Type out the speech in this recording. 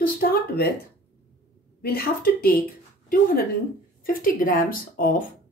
To start with, we'll have to take 250 grams of